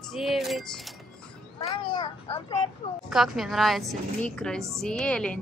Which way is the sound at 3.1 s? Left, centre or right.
Centre.